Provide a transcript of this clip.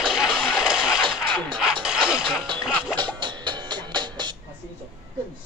未来复活它并不是相反的，它是一种更。